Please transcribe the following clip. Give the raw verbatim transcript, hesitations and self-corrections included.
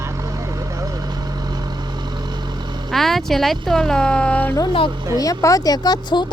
À chỉ lấy tôi là lúc nào cũng bao tiền có chú.